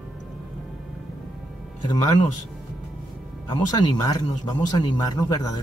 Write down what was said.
Hermanos, vamos a animarnos verdaderamente.